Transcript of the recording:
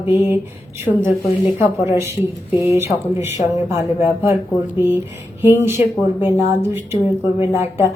সুন্দর করে লেখাপড়া শিখবে, সকলের সঙ্গে ভালো ব্যবহার করবে, হিংসে করবে না, দুষ্টুমি করবে না, একটা।